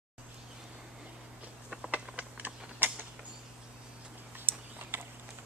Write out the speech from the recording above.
(no speech)